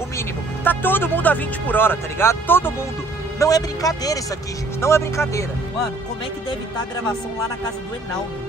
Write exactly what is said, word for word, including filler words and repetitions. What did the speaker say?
O mínimo. Tá todo mundo a vinte por hora, tá ligado? Todo mundo. Não é brincadeira isso aqui, gente. Não é brincadeira. Mano, como é que deve estar a gravação lá na casa do Enaldo?